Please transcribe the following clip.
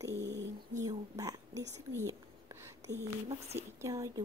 Thì nhiều bạn đi xét nghiệm thì bác sĩ cho dùng.